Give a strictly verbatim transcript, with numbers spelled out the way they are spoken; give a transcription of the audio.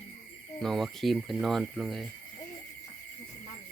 น้องว่าครีมเพิ่นนอนปะลุงเอ้ย